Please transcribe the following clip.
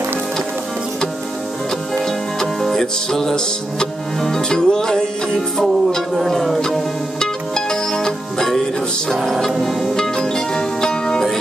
It's a lesson too late for learning, made of sand.